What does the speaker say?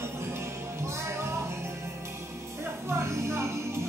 Ouais, oh. C'est la foi, ça.